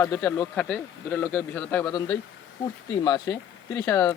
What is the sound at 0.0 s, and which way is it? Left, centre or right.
A man's voice, centre.